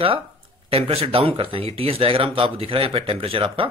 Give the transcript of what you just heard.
का temperature down करते हैं, ये टीएस डायग्राम तो आपको दिख रहा है, यहाँ पे टेम्परेचर आपका।